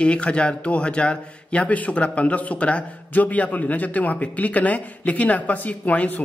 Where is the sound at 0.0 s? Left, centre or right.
Left.